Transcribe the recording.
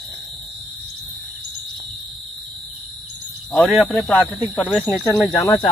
और ये अपने प्राकृतिक परिवेश नेचर में जाना चाहता।